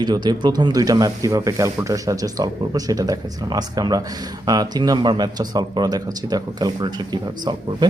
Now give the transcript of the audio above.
ভিডিওতে প্রথম দুইটা ম্যাথ কীভাবে ক্যালকুলেটরের সাহায্যে সলভ করবো সেটা দেখাচ্ছিলাম। আজকে আমরা 3 নম্বর ম্যাথটা সলভ করা দেখাচ্ছি। দেখো ক্যালকুলেটর কীভাবে সলভ করবে।